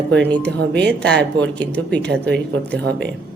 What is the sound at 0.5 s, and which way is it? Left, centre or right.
Speech, right.